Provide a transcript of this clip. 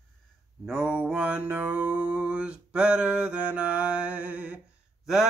No one knows better than I that.